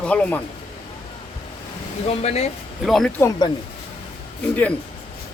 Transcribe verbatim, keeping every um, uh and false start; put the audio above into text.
ভালো মান। কি কোম্পানি? এগুলো অমিত কোম্পানি, ইন্ডিয়ান।